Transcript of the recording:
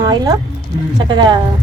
ఆయిల్లో చక్కగా.